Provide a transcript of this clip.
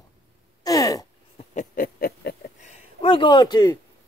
We're going to